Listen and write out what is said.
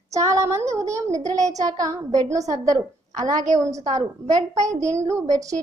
చాలా మంది ఉదయం నిద్రలేచాక బెడ్ను సర్దరు, అలాగే ఉంచుతారు. బెడ్ పై దిండ్లు, బెడ్షీట్.